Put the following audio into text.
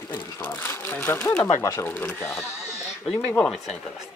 Menjünk is tovább. Szerintem megvásároltuk, ami kell. Hát. Vegyünk még valamit szerinted ezt.